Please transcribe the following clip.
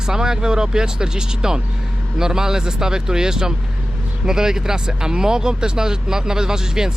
Samo jak w Europie 40 ton. Normalne zestawy, które jeżdżą na dalekie trasy, a mogą też nawet ważyć więcej.